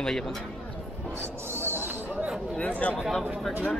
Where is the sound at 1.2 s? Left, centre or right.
Right.